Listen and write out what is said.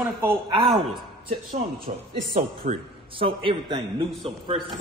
24 hours. Check, show them the truck. It's so pretty. So everything new, so fresh.